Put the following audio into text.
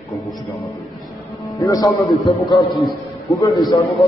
კონკურსში გამარჯვებას. მივესალმებით ქვემო ქართლის გუბერნიის.